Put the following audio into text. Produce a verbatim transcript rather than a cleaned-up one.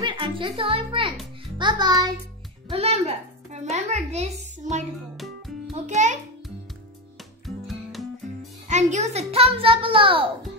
And share to all your friends. Bye-bye. Remember, remember this microphone, okay? And give us a thumbs up below.